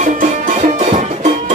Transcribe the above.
(no speech)